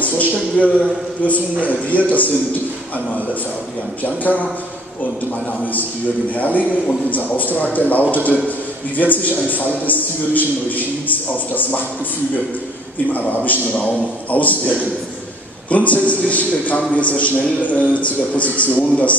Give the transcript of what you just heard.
Vorstellen wir dürfen. Wir, das sind einmal Fabian Pianka und mein Name ist Jürgen Herrling und unser Auftrag, der lautete: Wie wird sich ein Fall des syrischen Regimes auf das Machtgefüge im arabischen Raum auswirken? Grundsätzlich kamen wir sehr schnell zu der Position, dass